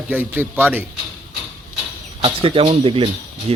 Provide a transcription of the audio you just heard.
যাইতে পারে। আজকে কেমন দেখলেন ভিড়?